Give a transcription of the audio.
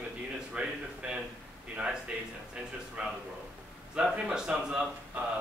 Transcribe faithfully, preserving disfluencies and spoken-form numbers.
With units ready to defend the United States and its interests around the world. So that pretty much sums up uh,